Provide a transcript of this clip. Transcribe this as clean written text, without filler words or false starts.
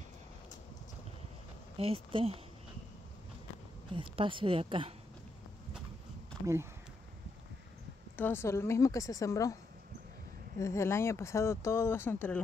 Este espacio de acá. Miren, todo eso, lo mismo que se sembró desde el año pasado, todo eso entre los